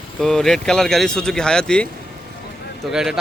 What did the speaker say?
তো red colour গাড়ি Suzuki হায়াতি। তো গাড়িটা।